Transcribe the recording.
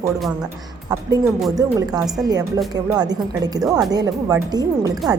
போடுவாங்க. அப்படிங்கும்போது உங்களுக்கு அசல் எவ்வளோக்கு எவ்வளோ அதிகம் கிடைக்குதோ அதே அளவு வட்டியும் உங்களுக்கு.